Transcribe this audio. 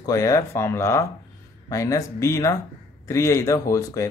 Square formula minus Bina 3i the whole square.